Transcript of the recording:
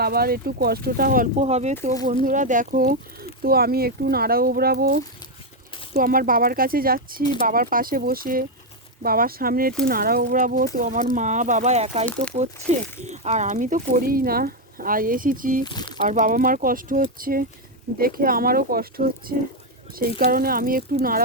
বাবার একটু কষ্টটা অল্প হবে। তো বন্ধুরা দেখো, তো আমি একটু নাড়া ওবড়াবো। তো আমার বাবার কাছে যাচ্ছি, বাবার পাশে বসে বাবার সামনে একটু নাড়া ওবড়াবো। তো আমার মা বাবা একাই তো করছে, আর আমি তো করিই না। আর এসেছি, আর বাবা মার কষ্ট হচ্ছে দেখে আমারও কষ্ট হচ্ছে, সেই কারণে আমি একটু নাড়া।